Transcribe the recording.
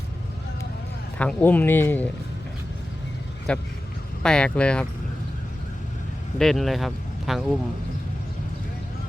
ทางอุ้มนี่ จะ แปลกเลยครับ เด่นเลยครับ ทางอุ้ม